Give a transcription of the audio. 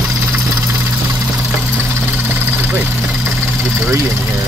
There's like debris in here.